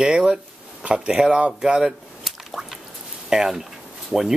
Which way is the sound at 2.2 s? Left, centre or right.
Centre.